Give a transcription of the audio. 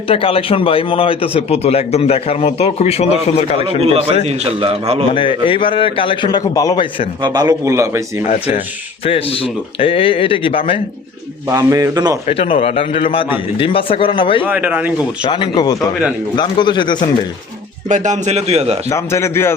একটা কালেকশন ভাই মনে হইতেছে পুতুল, একদম দেখার মতো, খুবই সুন্দর সুন্দর কালেকশন করছে। ইনশাআল্লাহ ভালো। মানে এইবারের কালেকশনটা খুব ভালো পাইছেন। হ্যাঁ, ভালো গোল্লা পাইছি, মানে আচ্ছা, ফ্রেশ। সুন্দর। এটা কি বামে? বামে ওটা নর। এটা নর, আর ডান হলো মাদি। ডিম বাচ্চা করে না ভাই? হ্যাঁ, এটা রানিং কবুতর। রানিং কবুতর। সবই রানিং কবুতর। দাম কত চাইতেছেন ভাই? ভাই দাম ছিল 2000। দাম চাইলে 2000।